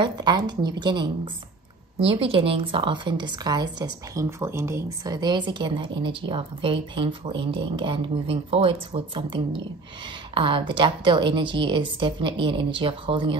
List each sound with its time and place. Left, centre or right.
0.0 s a woman's voice: centre